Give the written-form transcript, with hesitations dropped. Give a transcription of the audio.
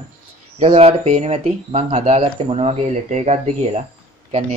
ඊට පස්සේ ඔයාලට පේනවා ඇති මං හදාගත්තේ මොන වගේ ලෙටර් එකක්ද කියලා. කියන්නේ.